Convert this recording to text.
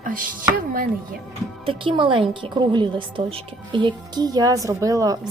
А ще в мене є такі маленькі круглі листочки, які я зробила.